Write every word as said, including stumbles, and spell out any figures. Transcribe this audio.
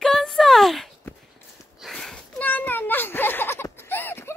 Cansar. No, no, no.